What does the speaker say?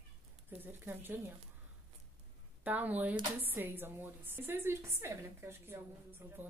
Vocês viram que não é minha. Tamanho 16, amores. E vocês viram que serve, né? Porque acho que alguns.